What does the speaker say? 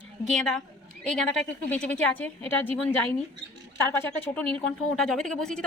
গেঁদা, এই গেঁদাটা একটু একটু বেঁচে বেঁচে আছে, এটা জীবন যায়নি। তার পাশে একটা ছোট নীলকণ্ঠ, ওটা যবে থেকে বসিয়েছি।